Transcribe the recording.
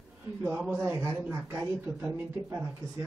Lo vamos a dejar en la calle totalmente para que sea.